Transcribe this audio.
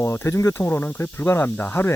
대중교통으로는 거의 불가능합니다. 하루에.